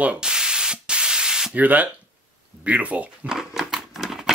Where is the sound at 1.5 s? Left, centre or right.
Right.